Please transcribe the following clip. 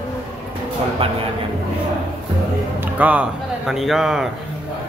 คนปั่นงานกัน ก็ตอนนี้ก็